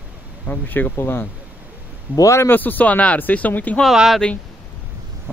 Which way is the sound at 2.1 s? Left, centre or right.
Right.